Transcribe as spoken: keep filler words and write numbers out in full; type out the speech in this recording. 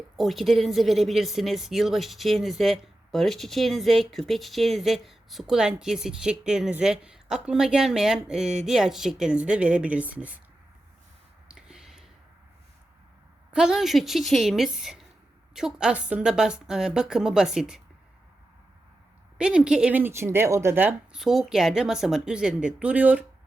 Orkidelerinize verebilirsiniz. Yılbaşı çiçeğinize, barış çiçeğinize, küpe çiçeğinize, sukulent cinsi çiçeklerinize, aklıma gelmeyen e, diğer çiçeklerinizi de verebilirsiniz. Kalan şu çiçeğimiz çok aslında bas, e, bakımı basit. Benimki evin içinde, odada, soğuk yerde masamın üzerinde duruyor.